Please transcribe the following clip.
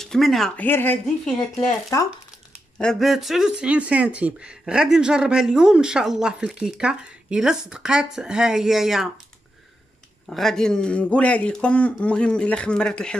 منها غير هذه فيها 3 ب 99 سنتيم. غادي نجربها اليوم ان شاء الله في الكيكه، الا صدقات ها هي غادي نقولها لكم. المهم الا خمرت الحلوة.